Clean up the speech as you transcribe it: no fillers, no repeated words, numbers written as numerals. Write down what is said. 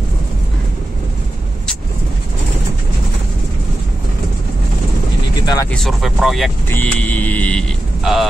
Ini kita lagi survei proyek di